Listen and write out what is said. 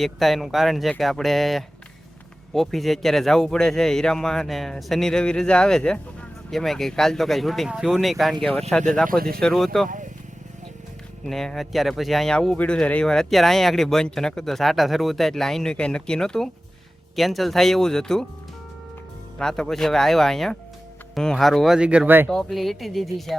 એકતા એનું કારણ છે કે આપણે ઓફિસે અત્યારે જવું પડે છે હીરામાં, અને શનિ રવિ રજા આવે છે. એમાં કે કાલ તો કાંઈ શૂટિંગ થયું નહીં, કારણ કે વરસાદ જ આખો દી શરૂ હતો ને અત્યારે પછી અહીંયા આવવું પડ્યું છે રવિવાર. અત્યારે અહીંયા આગળ બંધ છે, નકર તો સાટા શરૂ હતા એટલે અહીંનું કંઈ નક્કી નહોતું, કેન્સલ થાય એવું જ હતું. પણ આ તો પછી હવે આવ્યા અહીંયા. હું સારું હો જીગરભાઈ. ટોપલી ઈટી દીધી છે.